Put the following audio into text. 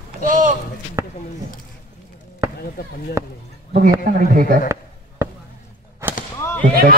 बघूया, चांगली फेक आहे. सुंदर.